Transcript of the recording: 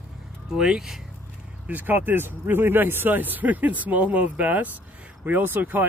Lake. Just caught this really nice size freaking smallmouth bass. We also caught